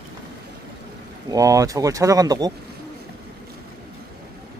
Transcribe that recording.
와, 저걸 찾아간다고?